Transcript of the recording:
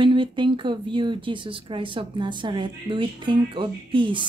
When we think of you, Jesus Christ of Nazareth, we think of peace.